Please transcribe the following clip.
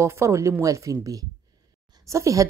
المتوفر واللي موالفين به. صافي هاد.